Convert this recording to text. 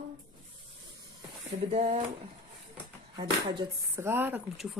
نبداو هاد الحاجات الصغار، راكم تشوفوا.